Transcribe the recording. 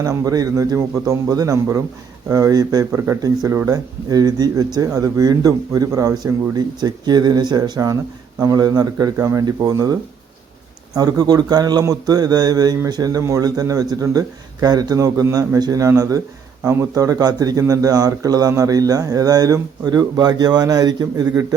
Number 239 നമ്പറും ഈ paper കട്ടിങ്സിലൂടെ എഴുതി വെച്ച് അത് വീണ്ടും ഒരു പ്രാവശ്യം കൂടി ചെക്ക് ചെയ്തതിന് ശേഷമാണ് നമ്മൾ നറുക്കെടുക്കാൻ വേണ്ടി പോകുന്നത്. അവർക്ക് കൊടുക്കാനുള്ള മുത്ത് ഇത് വെയിങ് മെഷീന്റെ മുകളിൽ തന്നെ വെച്ചിട്ടുണ്ട്. കാരറ്റ് നോക്കുന്ന മെഷീനാണത്. ആ മുത്ത് അവിടെ കാത്തിരിക്കുന്നുണ്ട്. ആർക്കുള്ളതാണെന്നറിയില്ല. ഏതായാലും ഒരു ഭാഗ്യവാനായിരിക്കും ഇത് കിട്ടുക.